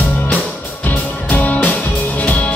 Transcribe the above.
(no speech)